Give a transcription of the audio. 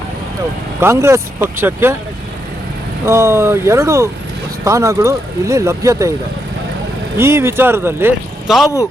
ಕಾಂಗ್ರೆಸ್ ಪಕ್ಷಕ್ಕೆ ಎರಡು ಸ್ಥಾನಗಳು ಇಲ್ಲಿ ಲಭ್ಯತೆ ಇದೆ. ಈ ವಿಚಾರದಲ್ಲಿ ತಾವು